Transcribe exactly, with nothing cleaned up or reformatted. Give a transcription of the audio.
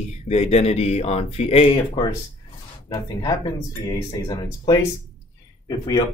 The identity on phi A, of course, nothing happens. Phi A stays on its place. If we